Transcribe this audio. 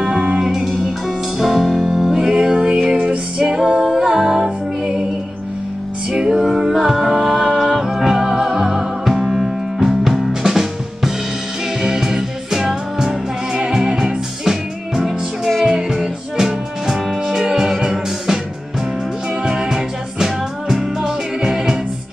Will you still love me tomorrow? Is this a lasting treasure, or just a moment's